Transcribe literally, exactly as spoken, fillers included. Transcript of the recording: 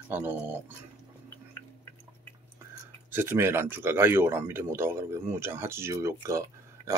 あの、説明欄っていうか概要欄見てもうたらわかるけど、ムーちゃんはちじゅうよっか、